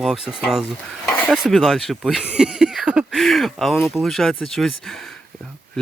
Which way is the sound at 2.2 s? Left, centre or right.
Centre.